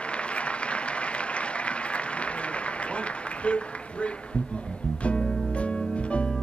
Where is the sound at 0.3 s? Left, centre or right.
Left.